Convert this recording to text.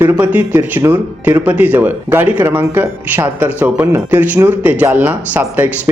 तिरुपती तिरुचनूर तिरुपती जवळ. गाडी क्रमांक 7654 तिरुचनूर ते जालना साप्ताहिक.